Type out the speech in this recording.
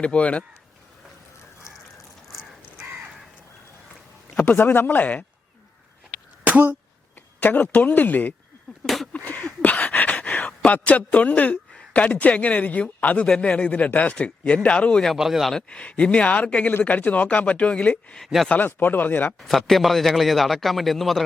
വേണ്ടി പോവാണ്. അപ്പോൾ സമയം നമ്മളെ ഞങ്ങളുടെ തൊണ്ടില്ലേ, പച്ച തൊണ്ട് കടിച്ച എങ്ങനെയായിരിക്കും, അത് തന്നെയാണ് ഇതിന്റെ ടേസ്റ്റ്. എന്റെ അറിവ് ഞാൻ പറഞ്ഞതാണ്. ഇനി ആർക്കെങ്കിലും ഇത് കടിച്ച് നോക്കാൻ പറ്റുമെങ്കിൽ ഞാൻ സ്ഥലം സ്പോട്ട് പറഞ്ഞുതരാം. സത്യം പറഞ്ഞ ഞങ്ങൾ ഇത് അടക്കാൻ വേണ്ടി എന്ന് മാത്രം.